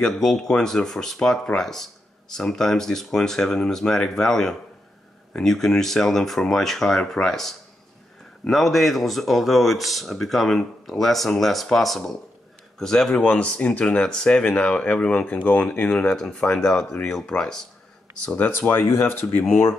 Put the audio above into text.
Get gold coins there for spot price. Sometimes these coins have a numismatic value and you can resell them for much higher price. Nowadays, although it's becoming less and less possible, because everyone's internet savvy now, everyone can go on the internet and find out the real price. So that's why you have to be more